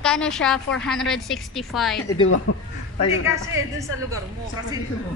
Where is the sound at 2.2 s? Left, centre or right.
Left.